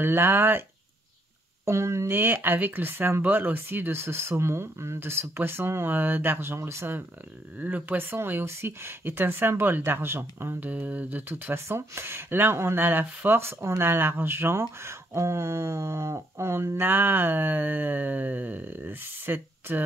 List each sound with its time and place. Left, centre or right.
0.0 s speech: right
1.7 s speech: right
7.5 s speech: right
13.4 s speech: right